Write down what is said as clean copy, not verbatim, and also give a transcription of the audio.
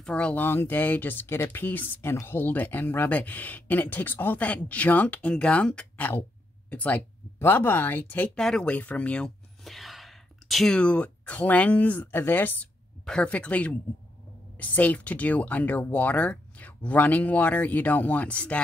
For a long day, just get a piece and hold it and rub it. And it takes all that junk and gunk out. It's like, bye-bye, take that away from you. To cleanse this, perfectly safe to do underwater, running water. You don't want